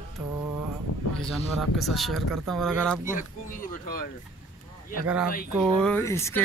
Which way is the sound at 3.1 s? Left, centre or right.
Left.